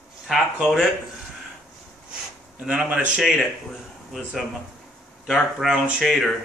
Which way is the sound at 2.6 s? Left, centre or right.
Centre.